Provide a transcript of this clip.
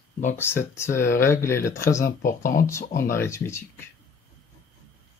Donc cette règle, elle est très importante en arithmétique.